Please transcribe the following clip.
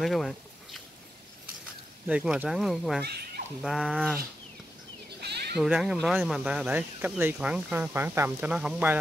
Đấy các bạn, đây cũng là rắn luôn các bạn. Người ta nuôi rắn trong đó nhưng mà người ta để cách ly khoảng tầm cho nó không bay.